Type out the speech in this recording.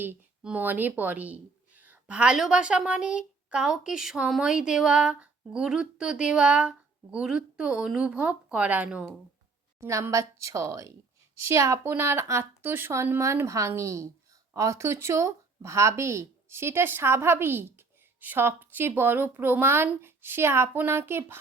মনে পড়ে। ভালোবাসা মানে কাউকে সময় দেওয়া, গুরুত্ব দেওয়া, গুরুত্ব অনুভব করানো। নাম্বার 6, সে আপনার আত্মসম্মান ভাঙে, অথচ ভাবে সেটা স্বাভাবিক। সবচেয়ে বড় প্রমাণ, সে আপনাকে।